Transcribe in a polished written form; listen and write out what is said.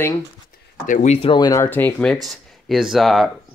Thing that we throw in our tank mix is